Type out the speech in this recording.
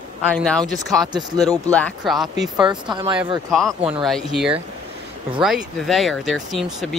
I now just caught this little black crappie. First time I ever caught one right here. Right there, there seems to be